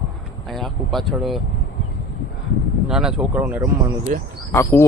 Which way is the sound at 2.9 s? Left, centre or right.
Centre.